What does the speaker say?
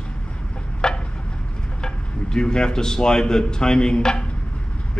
We do have to slide the timing.